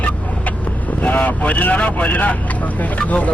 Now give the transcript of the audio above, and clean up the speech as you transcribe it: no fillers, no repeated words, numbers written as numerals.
Pwede na raw, pwede na. Okay, go.